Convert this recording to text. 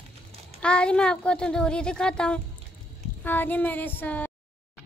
आज मैं आपको तंदूरी दिखाता हूँ। आज मेरे साथ।